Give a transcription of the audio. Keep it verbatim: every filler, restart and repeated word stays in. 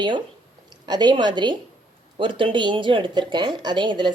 அதே மாதிரி ஒரு துண்டு இஞ்சும் எடுத்திருக்கேன், அதையும் இதில்.